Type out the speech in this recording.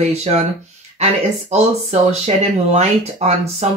And it's also shedding light on some.